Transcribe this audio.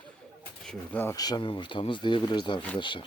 Şöyle akşam yumurtamız diyebiliriz arkadaşlar.